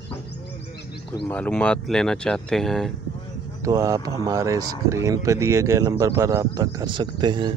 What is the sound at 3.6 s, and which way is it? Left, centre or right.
Speech, centre.